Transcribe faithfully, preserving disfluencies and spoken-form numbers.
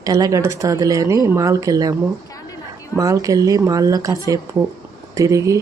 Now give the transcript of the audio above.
ఎలా గడుస్తుందిలే అని మాల్కి వెళ్ళాము. మాల్కి వెళ్ళి మాల్లో కాసేపు తిరిగి.